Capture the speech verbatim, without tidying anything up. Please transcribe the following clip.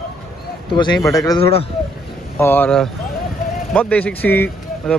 तो बस यहीं भटक रहे थे थोड़ा, और बहुत बेसिक सी मतलब।